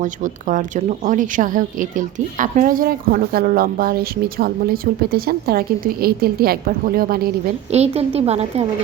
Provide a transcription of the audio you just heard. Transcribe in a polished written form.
মজবুত করার জন্য অনেক সহায়ক এই তেলটি। আপনারা যারা ঘন কালো লম্বা রেশমি ঝলমলে চুল পেতে চান তারা কিন্তু এই তেলটি একবার হলেও বানিয়ে নেবেন। এই তেলটি বানাতে আমাদের